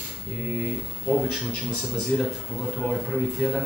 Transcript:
I obično ćemo se bazirati, pogotovo ovaj prvi tjedan.